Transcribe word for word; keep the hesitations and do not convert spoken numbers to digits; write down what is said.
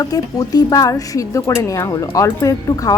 ওকে প্রতিবার সিদ্ধ করে নেওয়া হলো, অল্প একটু খাওয়া।